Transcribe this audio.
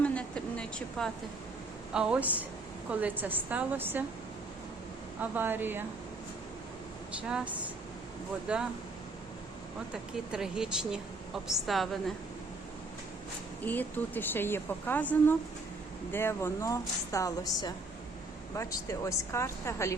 Не чіпати. А ось коли це сталося, аварія, час, вода, отакі трагічні обставини. І тут ще є показано, де воно сталося. Бачите, ось карта.